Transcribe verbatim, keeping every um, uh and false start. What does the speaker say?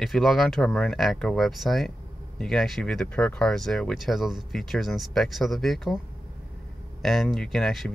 If you log on to our Marin Acura website, you can actually view the per cars there, which has all the features and specs of the vehicle. And you can actually